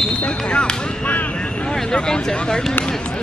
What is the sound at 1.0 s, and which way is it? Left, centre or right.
Speech, left.